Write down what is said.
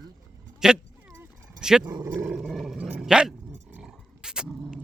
Gel. Gel. Gel.